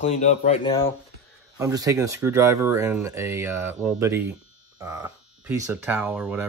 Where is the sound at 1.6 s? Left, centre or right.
Centre.